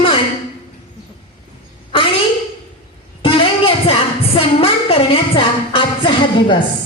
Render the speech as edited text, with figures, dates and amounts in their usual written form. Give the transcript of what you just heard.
आणि तिरंग्याचा सन्मान करण्याचा आजचा हा दिवस.